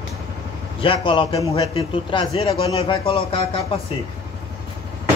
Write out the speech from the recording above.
Já colocamos o retentor traseiro, agora nós vai colocar a capa seca.